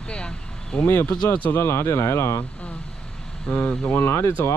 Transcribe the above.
对呀。我们也不知道走到哪里来了啊。往哪里走啊？